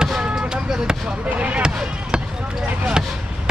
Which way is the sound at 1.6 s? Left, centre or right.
Right.